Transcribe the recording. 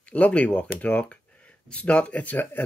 Lovely walk and talk. It's not, it's a